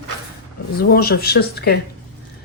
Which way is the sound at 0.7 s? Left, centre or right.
Left.